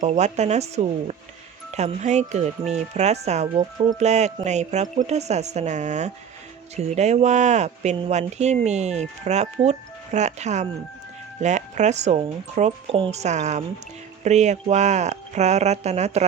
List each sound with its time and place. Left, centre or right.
0.0 s speech: right